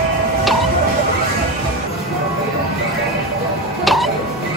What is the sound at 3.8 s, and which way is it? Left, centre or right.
Music, centre.